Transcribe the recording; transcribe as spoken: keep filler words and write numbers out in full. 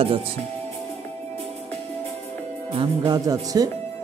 আছে, আম গাছ আছে।